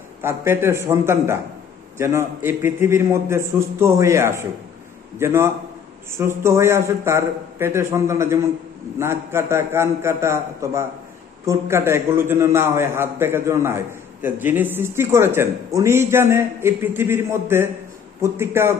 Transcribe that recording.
তার পেটের সন্তানটা যেন এই পৃথিবীর মধ্যে সুস্থ হয়ে আসুক, যেন সুস্থ হয়ে আসুক, তার পেটের সন্তানটা যেমন নাক কাটা, কান কাটা অথবা ঠোঁট কাটা এগুলো যেন না হয়, হাত দেখা যেন না হয়। যিনি সৃষ্টি করেছেন উনিই জানে এই পৃথিবীর মধ্যে প্রত্যেকটা।